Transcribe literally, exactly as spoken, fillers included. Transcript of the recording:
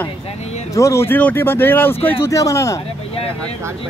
ऐसा नहीं है। जो रोजी रोटी दे रहा है उसको ही चूतिया बनाना। अरे भैया, ये रोजी।